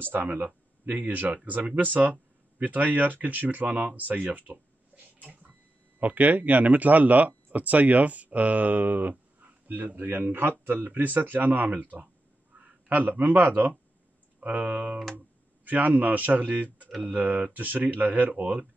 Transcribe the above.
نستعملها اللي هي jack. إذا بكبسها بيتغير كل شيء مثل ما أنا سيفته. Okay، يعني مثل هلا تسيف، يعني نحط ال preset اللي أنا عملتها. هلا من بعدها في عنا شغله التشريق لغير اورج.